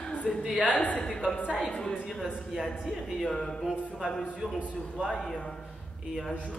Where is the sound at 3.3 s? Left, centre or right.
Centre.